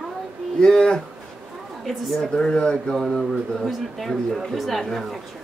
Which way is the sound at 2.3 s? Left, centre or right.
Centre.